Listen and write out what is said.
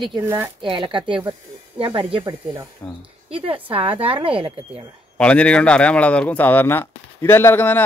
ഇരിക്കുന്ന ഏലക്കത്തിയെ ഞാൻ പരിചയപ്പെടുത്തിയല്ലോ. ഇത് സാധാരണ ഏലക്കത്തിയാണ്. വളഞ്ഞിരിക്കൊണ്ട് അറിയാൻ പാടാത്തവർക്കും സാധാരണ ഇതെല്ലാവർക്കും തന്നെ.